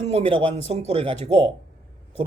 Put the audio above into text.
한 몸이라고 하는 성구를 가지고.